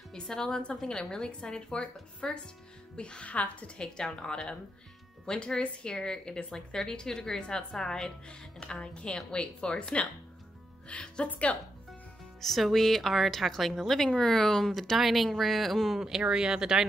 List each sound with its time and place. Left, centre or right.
0.1 s a woman's voice: centre
3.8 s a woman's voice: centre
12.4 s a woman's voice: centre
16.0 s speech: centre